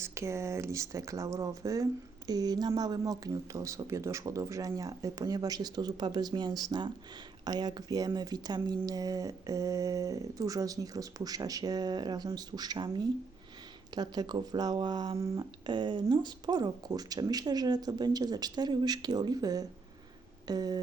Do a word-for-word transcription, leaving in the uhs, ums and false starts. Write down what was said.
Listek laurowy i na małym ogniu to sobie doszło do wrzenia, ponieważ jest to zupa bezmięsna, a jak wiemy, witaminy, dużo z nich rozpuszcza się razem z tłuszczami, dlatego wlałam no sporo, kurczę, myślę, że to będzie ze cztery łyżki oliwy.